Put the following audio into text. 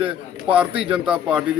Bharatiya Janata party.